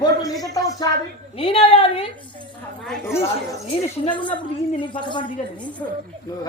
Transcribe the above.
Photo నీకెట్లా వచ్చాది? నేనే అది. నేను చిన్నగా ఉన్నప్పుడు దిగింది, నీ పక్క పంట దిగదు. నువ్వు.